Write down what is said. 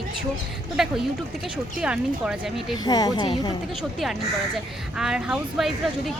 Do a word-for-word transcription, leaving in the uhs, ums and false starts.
দেখছো, তো দেখো, ইউটিউব থেকে সত্যি আর্নিং করা যায়। আমি এটাই বলবো যে ইউটিউব থেকে সত্যি আর্নিং করা যায়। আর হাউস ওয়াইফরা যদি